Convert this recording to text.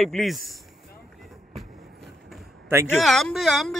Please, thank you. हम भी।